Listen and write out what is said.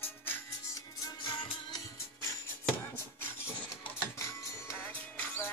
Sometimes I believe, sometimes I.